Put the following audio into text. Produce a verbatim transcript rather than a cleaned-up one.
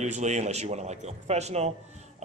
Usually, unless you wanna like go professional.